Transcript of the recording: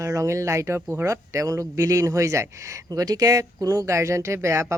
ৰঙীন লাইটৰ পোহৰত তেওঁলোক বিলীন হৈ যায়। গতিকে কোনো গাৰ্জেণ্টে বেয়া পাব।